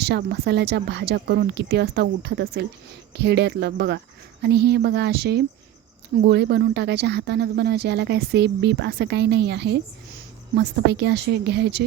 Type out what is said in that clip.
अशा मसाल्याच्या भाज्या करून किती वाजता उठत असेल खेड्यातलं बघा. आणि हे बघा, असे गोळे बनवून टाकायचे, हातानंच बनवायचे, याला काय सेप बीप असं काही नाही आहे. मस्तपैकी असे घ्यायचे.